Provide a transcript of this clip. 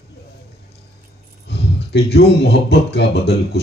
कि यूं मोहब्बत का बदल कुछ।